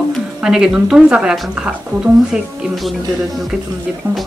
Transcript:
만약에 눈동자가 약간 고동색인 분들은 이게 좀 예쁜 것.